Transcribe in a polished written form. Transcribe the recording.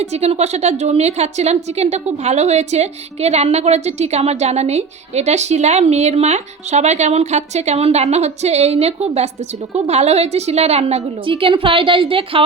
Chicken কষাটা জমিয়ে খাচ্ছিলাম। চিকেনটা খুব ভালো হয়েছে, কে রান্না করেছে ঠিক আমার জানা নেই। এটা শিলা, মেয়ের মা। সবাই কেমন খাচ্ছে, কেমন রান্না হচ্ছে এই নিয়ে খুব ব্যস্ত ছিল। খুব ভালো হয়েছে শিলা রান্নাগুলো। Chicken fried rice দিয়ে খাওয়া।